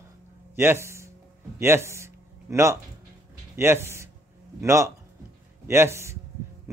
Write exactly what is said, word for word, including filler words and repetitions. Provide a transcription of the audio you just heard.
Yes, yes, no, yes, no, yes.